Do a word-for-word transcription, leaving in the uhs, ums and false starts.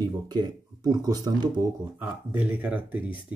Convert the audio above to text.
Che, pur costando poco, ha delle caratteristiche.